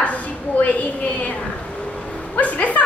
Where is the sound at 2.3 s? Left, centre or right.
Left.